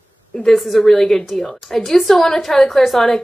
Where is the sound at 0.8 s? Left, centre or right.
Centre.